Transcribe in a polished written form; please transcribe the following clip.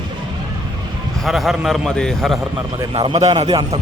హర హర నర్మదే, హర హర నర్మదే. నర్మదా నది అంత.